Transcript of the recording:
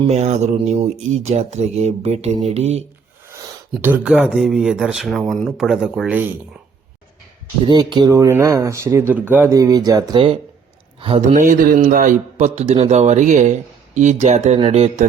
ಒಮ್ಮೆ ಆದರೂ ನೀವು ಈ ಜಾತ್ರೆಗೆ ಭೇಟಿ ನೀಡಿ ದುರ್ಗಾದೇವಿಯ ದರ್ಶನವನ್ನು ಪಡೆದುಕೊಳ್ಳಿ. ಹಿರೇಕೆರೂರಿನ ಶ್ರೀ ದುರ್ಗಾದೇವಿ ಜಾತ್ರೆ 15ರಿಂದ 20 ದಿನದವರೆಗೆ ಈ ಜಾತ್ರೆ ನಡೆಯುತ್ತದೆ.